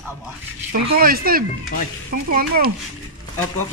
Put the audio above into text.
Tungtong ay, Steve. Tungtungan mo. Opo.